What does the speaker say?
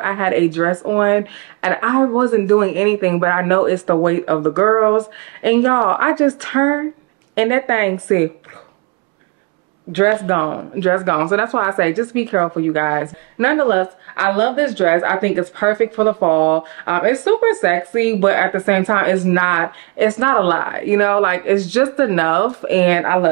I had a dress on and I wasn't doing anything, but I know it's the weight of the girls. And y'all, I just turned and that thing said, dress gone, dress gone. So that's why I say just be careful, you guys. Nonetheless, I love this dress. I think it's perfect for the fall. It's super sexy, but at the same time, it's not a lot, you know, like it's just enough, and I love